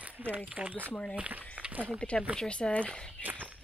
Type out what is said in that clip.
Very cold this morning. I think the temperature said